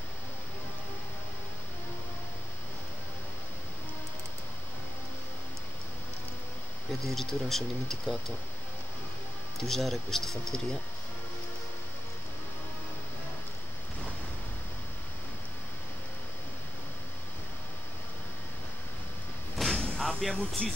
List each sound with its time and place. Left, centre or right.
7.1 s speech: centre
9.7 s speech: centre
19.7 s a sound: centre
20.0 s speech: centre